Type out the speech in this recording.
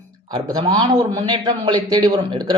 அற்புதமான ஒரு முன்னேற்றம் உங்களை தேடி வரும். எடுக்கிற